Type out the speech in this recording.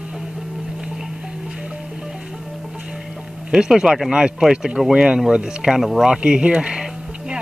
This looks like a nice place to go in where it's kind of rocky here. Yeah.